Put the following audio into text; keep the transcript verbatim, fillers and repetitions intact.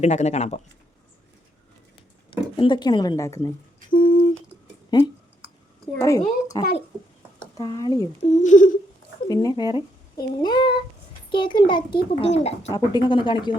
ഉണ്ടാക്കുന്നത് കാണാം. അപ്പം എന്തൊക്കെയാണ് നിങ്ങൾ ഉണ്ടാക്കുന്നത്? ഏ, പറയൂ. ആ. താളി. താളിയോ? പിന്നെ വേറെ? പിന്നെ കേക്ക് ഉണ്ടാക്കി, പുഡിംഗ് ഉണ്ടാക്കി. ആ പുഡിങ്ങൊക്കെ ഒന്ന് കാണിക്കൂ.